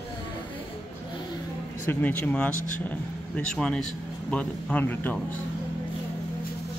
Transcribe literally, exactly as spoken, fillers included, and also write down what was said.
Signature masks. Uh, this one is about a hundred dollars.